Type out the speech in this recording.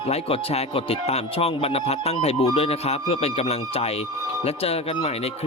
ไลค์กดแชร์กดติดตามช่องบรรณพัฒน์ตั้งไพบูลย์ด้วยนะคะ เพื่อเป็นกำลังใจ และเจอกันใหม่ในคลิป